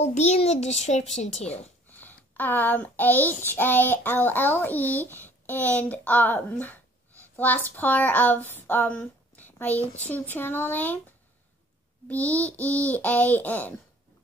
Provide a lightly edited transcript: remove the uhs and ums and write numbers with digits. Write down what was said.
Will be in the description too. Halle, and the last part of my YouTube channel name, Bean.